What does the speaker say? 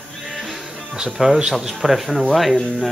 I suppose I'll just put everything away and